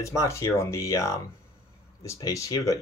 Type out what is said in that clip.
It's marked here on the this piece here. We've got